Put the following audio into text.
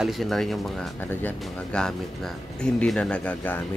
Alisin na rin yung mga ano dyan, mga gamit na hindi na nagagamit.